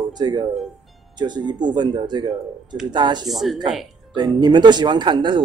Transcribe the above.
这个就是一部分的这个，就是大家喜欢看，对，你们都喜欢看，但是。